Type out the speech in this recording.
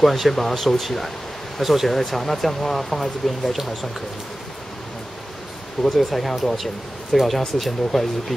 惯先把它收起来，再收起来再擦。那这样的话放在这边应该就还算可以。不过这个拆看要多少钱？这个好像4000多块日币。